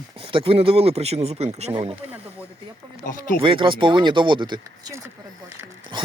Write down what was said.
Так ви не довели причину зупинки, шановні. Я не повинна доводити. Я повідомила. А хто Ви якраз повинні доводити. Чим це передбачено?